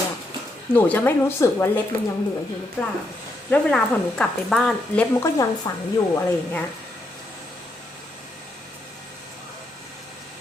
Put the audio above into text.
หนูจะไม่รู้สึกว่าเล็บมันยังเหลืออยู่หรือเปล่า แล้วเวลาพอหนูกลับไปบ้าน เล็บมันก็ยังฝังอยู่อะไรอย่างเงี้ย